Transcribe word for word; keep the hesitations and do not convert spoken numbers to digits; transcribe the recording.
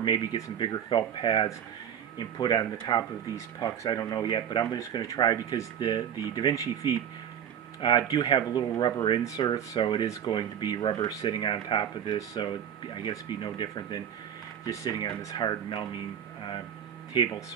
Maybe get some bigger felt pads and put on the top of these pucks. I don't know yet, but I'm just going to try because the, the Da Vinci feet uh, do have a little rubber insert, so it is going to be rubber sitting on top of this, so it, I guess be no different than just sitting on this hard melamine uh, table.